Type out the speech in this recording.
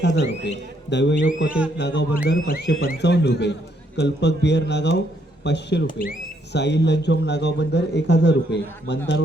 1000 रुपये. दैवयोग कॉटेज नागाव बंदर 555 रुपये. कल्पक बियर नागाव 500 रुपये. साईल लंच होम नागाव बंदर 1000 रुपये. मंदार.